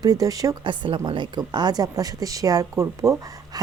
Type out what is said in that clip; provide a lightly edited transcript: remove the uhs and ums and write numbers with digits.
প্রিয় দর্শক, আসসালামু আলাইকুম। আজ আপনার সাথে শেয়ার করব।